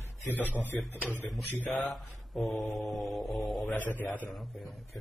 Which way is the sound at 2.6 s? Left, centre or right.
Left.